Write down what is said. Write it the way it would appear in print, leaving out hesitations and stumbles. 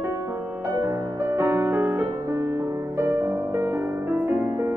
(no speech)